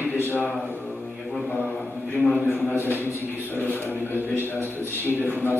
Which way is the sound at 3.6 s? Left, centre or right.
Right.